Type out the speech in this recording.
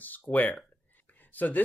squared. So this